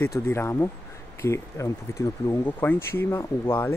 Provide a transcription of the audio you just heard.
Tetto di ramo che è un pochettino più lungo qua in cima, uguale.